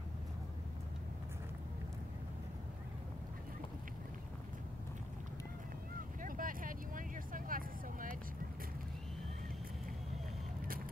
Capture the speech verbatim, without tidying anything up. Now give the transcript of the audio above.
Here, butthead, you wanted your sunglasses so much.